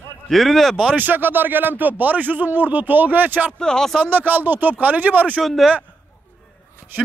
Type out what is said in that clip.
Geride Barış'a kadar gelen top. Barış uzun vurdu. Tolga'ya çarptı. Hasan'da kaldı o top. Kaleci Barış önde.